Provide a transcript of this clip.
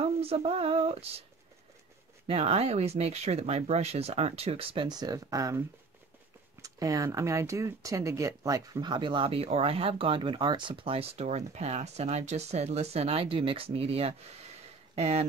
Comes about. Now, I always make sure that my brushes aren't too expensive. And I mean, I do tend to get like from Hobby Lobby, or I have gone to an art supply store in the past, and I've just said, listen, I do mixed media, and